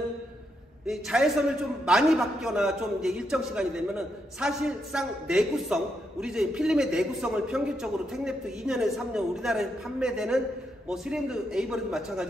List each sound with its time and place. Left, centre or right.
0.8 s a man's voice: centre